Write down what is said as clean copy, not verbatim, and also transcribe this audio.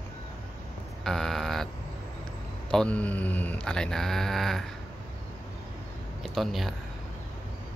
ต้น อะไรนะ ไอ้ต้นเนี้ย